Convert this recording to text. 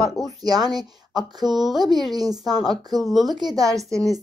Us yani akıllı bir insan, akıllılık ederseniz.